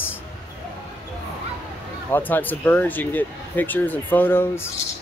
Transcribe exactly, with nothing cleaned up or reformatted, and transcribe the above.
All types of birds. You can get pictures and photos.